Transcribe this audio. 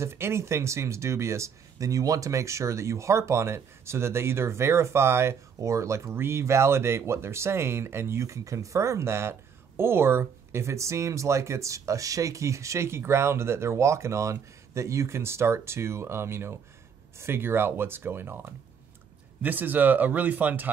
If anything seems dubious, then you want to make sure that you harp on it so that they either verify or like revalidate what they're saying and you can confirm that, or if it seems like it's a shaky, shaky ground that they're walking on, that you can start to, figure out what's going on. This is a really fun title.